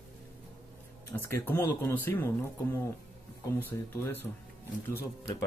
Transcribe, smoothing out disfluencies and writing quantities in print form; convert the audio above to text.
Así que, ¿cómo lo conocimos, no? ¿Cómo se dio todo eso? Incluso preparé.